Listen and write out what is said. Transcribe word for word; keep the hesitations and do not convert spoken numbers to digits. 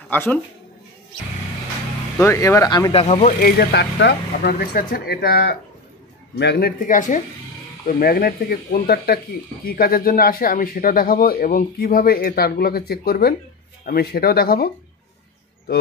আসুন। তো এবার আমি দেখাবো এই যে তারটা আপনারা দেখতে পাচ্ছেন, এটা ম্যাগনেট থেকে আসে। তো ম্যাগনেট থেকে কোন তারটা কি কি কাজের জন্য আসে আমি সেটা দেখাবো, এবং কিভাবে এই তারগুলোকে চেক করবেন আমি সেটাও দেখাবো। তো।